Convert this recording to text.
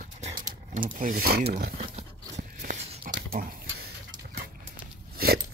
I want to play with you. Oh.